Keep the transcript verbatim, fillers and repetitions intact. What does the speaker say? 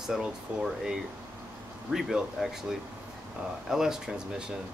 Settled for a rebuilt, actually, uh, L S transmission.